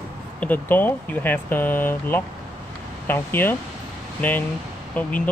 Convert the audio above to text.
At the door, you have the lock down here. Then the window.